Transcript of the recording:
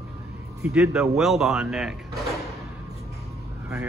He did the weld-on neck. Right here.